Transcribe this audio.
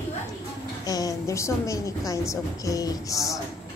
And there's so many kinds of cakes.